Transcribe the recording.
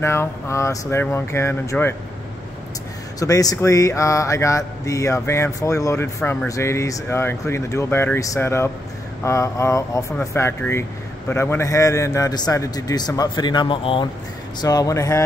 Now so that everyone can enjoy it. So basically, I got the van fully loaded from Mercedes, including the dual battery setup, all from the factory. But I went ahead and decided to do some upfitting on my own. So I went ahead.